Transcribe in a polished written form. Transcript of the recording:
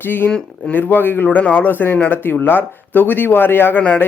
கட்சியின் நிர்வாகிகளுடன் ஆலோசனை நடத்தியுள்ளார். தொகுதி வாரியாக.